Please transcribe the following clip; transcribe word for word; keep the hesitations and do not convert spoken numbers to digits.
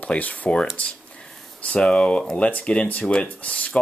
Place for it. So let's get into it. Skull.